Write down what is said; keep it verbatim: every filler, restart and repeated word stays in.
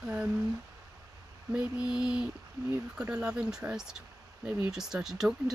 Um, maybe you've got a love interest. Maybe you just started talking to